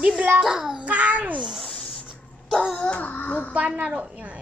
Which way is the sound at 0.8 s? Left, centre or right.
Right.